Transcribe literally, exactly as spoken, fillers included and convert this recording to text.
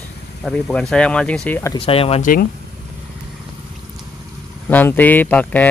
Tapi bukan saya yang mancing sih, adik saya yang mancing. Nanti pakai.